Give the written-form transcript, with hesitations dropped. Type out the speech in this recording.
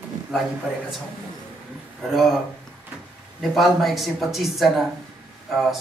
लागि परेका छौँ र नेपालमा 125 जना।